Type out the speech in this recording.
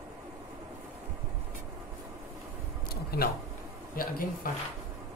Okay, now we are again find.